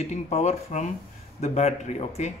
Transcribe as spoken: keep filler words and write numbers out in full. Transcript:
Getting power from the battery. Okay.